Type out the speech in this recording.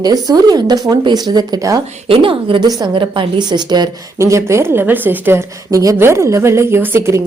சூர்யா அந்த போன் பேசுறத கேட்டா என்ன ஆகுறது சங்கரபாண்டி சிஸ்டர், நீங்க வேற லெவல் சிஸ்டர், நீங்க வேற லெவல்ல யோசிக்கிறீங்க.